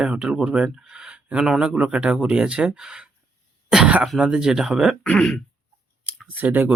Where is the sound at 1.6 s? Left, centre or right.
Centre.